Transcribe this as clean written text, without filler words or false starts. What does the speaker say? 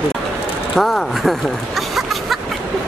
हाँ।